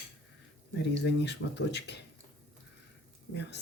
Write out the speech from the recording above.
Нарізані шматочки м'яса.